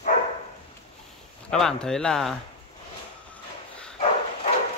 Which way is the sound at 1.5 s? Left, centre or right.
Centre.